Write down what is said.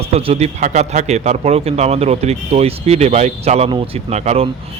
রাস্তা যদি ফাঁকা থাকে তারপরেও কিন্তু আমাদের অতিরিক্ত স্পিডে বাইক চালানো উচিত না, কারণ